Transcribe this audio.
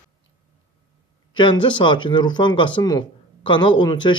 Gəncə sakini Rufan Qasımov Kanal 13-ə.